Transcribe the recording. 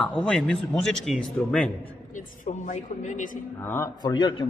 Ovo je muzički instrument. It's from my community. A, for your